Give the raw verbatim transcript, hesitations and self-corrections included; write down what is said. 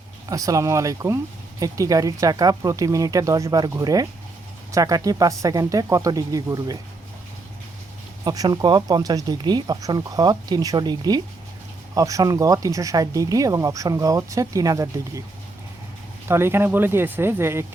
আসসালামু আলাইকুম। একটি গাড়ির চাকা প্রতি মিনিটে দশ বার ঘুরে, চাকাটি পাঁচ সেকেন্ডে কত ডিগ্রি ঘুরবে? অপশন ক পঞ্চাশ ডিগ্রি, অপশন খ তিনশো ডিগ্রি, অপশন গ তিনশো ষাট ডিগ্রি এবং অপশন ঘ হচ্ছে তিন হাজার ডিগ্রি। তাহলে এখানে বলে দিয়েছে যে একটি